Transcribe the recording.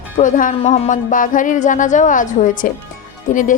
প্রধান মোহাম্মদ বাঘারির জানাজাও আজ হয়েছে। তিনি।